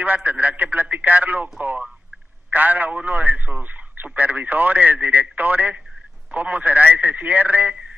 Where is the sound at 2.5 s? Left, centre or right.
Right.